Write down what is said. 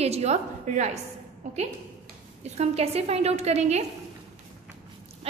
Kg of rice. Okay, इसको हम कैसे फाइंड आउट करेंगे?